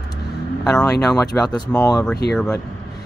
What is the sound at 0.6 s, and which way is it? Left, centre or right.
Speech, centre.